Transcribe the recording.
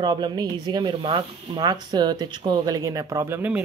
ప్రాబ్లమ్ని ఈజీగా మీరు మార్క్స్ తెచ్చుకోగలిగిన ప్రాబ్లమ్ని మీరు.